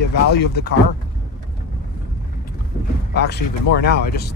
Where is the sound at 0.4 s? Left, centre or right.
Left.